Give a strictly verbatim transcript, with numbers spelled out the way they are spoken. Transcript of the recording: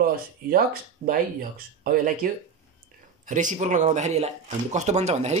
Plus x by x. अब यसलाई के रेसिप्रोकल गराउँदाखेरि यसलाई हाम्रो कस्तो बन्छ भन्दाखेरि।